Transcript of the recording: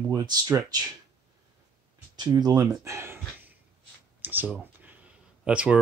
Would stretch to the limit. So that's where